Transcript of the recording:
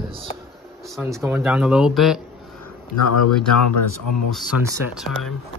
Sun's going down a little bit. Not all the way down, but it's almost sunset time.